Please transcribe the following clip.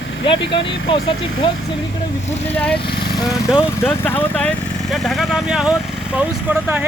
या ठिकाणी पावसाचे ढग सगळीकडे विखुरलेले आहेत. ढग ढग धावत आहेत. त्या ढगात आम्ही आहोत. पाऊस पडत आहे.